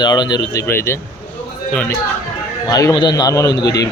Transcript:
రావడం జరుగుతుంది ఇప్పుడైతే. చూడండి, మార్కెట్ మొత్తం నార్మల్గా ఉంది కొద్దిగా.